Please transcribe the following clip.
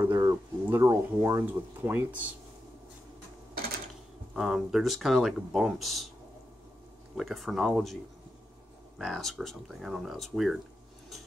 They're literal horns with points. They're just kind of like bumps, like a phrenology mask or something. I don't know. It's weird.